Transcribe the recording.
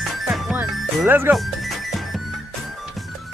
Part 1. Let's go!